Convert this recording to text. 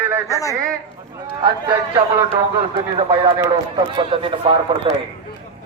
त्यांनी आणि त्यांच्यामुळे डोंगर सुनीचं मैदान एवढं उत्तम पद्धतीने पार पडतंय.